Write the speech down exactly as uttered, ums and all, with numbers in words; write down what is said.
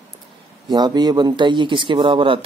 यहाँ पे ये बनता है, ये किसके बराबर आता है?